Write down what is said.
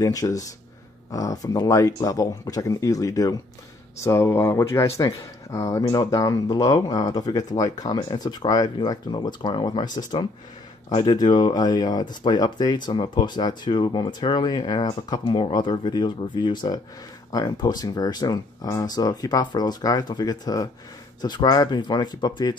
Inches from the light level, which I can easily do. So what do you guys think? Let me know down below. Don't forget to like, comment, and subscribe if you'd like to know what's going on with my system. I did do a display update, so I'm going to post that too momentarily, and I have a couple more other videos, reviews that I am posting very soon. So keep out for those guys. Don't forget to subscribe, and if you want to keep updated.